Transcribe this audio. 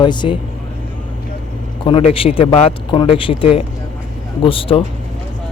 হয়েছে। কোনো ডেকসিতে ভাত, কোনো ডেকসিতে গোস্ত।